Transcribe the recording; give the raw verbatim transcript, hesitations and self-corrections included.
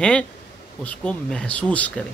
हैं उसको महसूस करें।